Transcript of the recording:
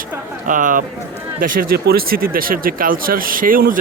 দেশের যে পরিস্থিতি, দেশের যে কালচার, সেই অনুযায়ী।